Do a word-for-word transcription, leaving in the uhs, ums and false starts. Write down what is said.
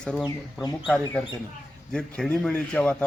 सर्व प्रमुख कार्यकर्त्यांनी जे खेळीमेळीच्या वातावरणात.